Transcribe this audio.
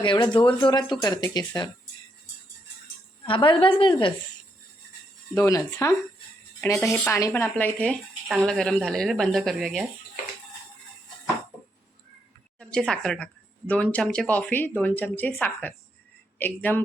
एवढं जोर जोरात तू करते केसर. हा, बस बस बस बस, दोनच. हां, आणि आता हे पाणी पण आपल्या इथे चांगलं गरम झालेलं आहे, बंद करूया गॅस. चमचे साखर टाक, 2 चमचे कॉफी, 2 चमचे साखर एकदम.